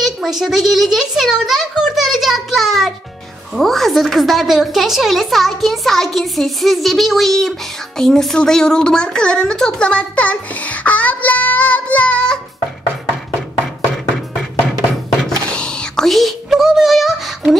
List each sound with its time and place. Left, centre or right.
0.0 s a child's voice: centre
15.4 s whispering: centre
16.1 s a sound: centre